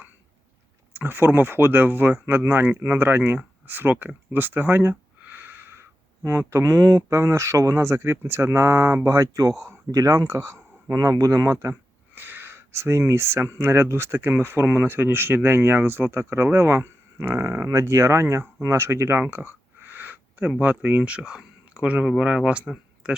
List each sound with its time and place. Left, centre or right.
0.9 s speech: right
11.7 s a sound: right
13.6 s speech: right
17.7 s speech: right
19.3 s a sound: right
20.6 s speech: right